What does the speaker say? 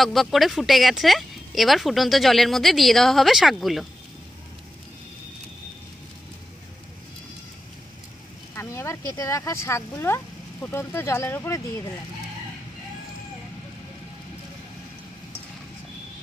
টকবক করে ফুটে গেছে। এবার ফুটন্ত জলের মধ্যে দিয়ে দেওয়া হবে শাকগুলো। আমি এবার কেটে রাখা শাকগুলো ফুটন্ত জলের উপরে দিয়ে দিলাম।